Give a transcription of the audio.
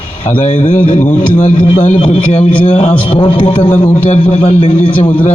അതായത് 144 പ്രഖ്യാപിച്ച് ആ സ്പോട്ടിൽ തന്നെ 144 ലംഘിച്ച.